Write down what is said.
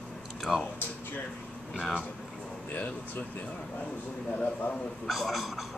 Oh. No. Yeah, it looks like they are. I was looking that up. I don't know if we found.